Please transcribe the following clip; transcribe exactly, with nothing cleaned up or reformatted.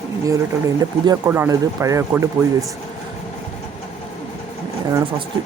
ഇനി ഒരു എന്റെ പുതിയ അക്കൗണ്ടാണിത്, പഴയ അക്കൗണ്ട് പോയി ഗൈസ്. ഞാനാണ് ഫസ്റ്റ്.